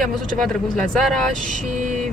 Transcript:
Am văzut ceva drăguț la Zara și